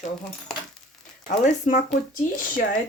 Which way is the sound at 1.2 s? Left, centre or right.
Left.